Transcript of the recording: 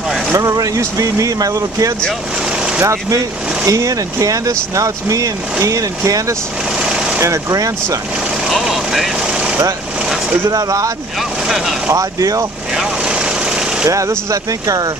Remember when it used to be me and my little kids? Yep. Now it's me, Ian and Candace. Now it's me and Ian and Candace and a grandson. Oh, nice. Isn't that odd? Yeah. Odd deal? Yeah. Yeah, this is, I think, our